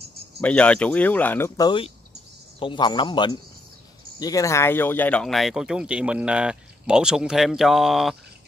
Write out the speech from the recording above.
Bây giờ chủ yếu là nước tưới, phun phòng nấm bệnh. Với cái thứ hai vô giai đoạn này cô chú anh chị mình bổ sung thêm cho.